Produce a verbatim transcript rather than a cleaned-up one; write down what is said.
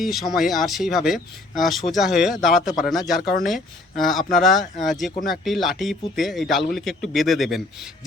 সময়ে আর সেইভাবে সোজা হয়ে দাঁড়াতে পারে না, যার কারণে আপনারা যে কোনো একটি লাঠি পুঁতে এই ডালগুলিকে একটু বেঁধে দেবেন।